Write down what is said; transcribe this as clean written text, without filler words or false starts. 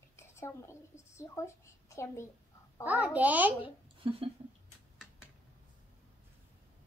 So my seahorse can be all Again?